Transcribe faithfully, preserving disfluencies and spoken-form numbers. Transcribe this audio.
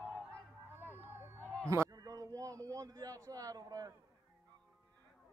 You're gonna go to the one on the one to the outside over there.